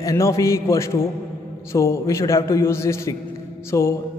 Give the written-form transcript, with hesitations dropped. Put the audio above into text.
N of E equals to, so we should have to use this trick. So